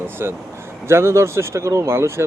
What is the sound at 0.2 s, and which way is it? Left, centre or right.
Speech, right.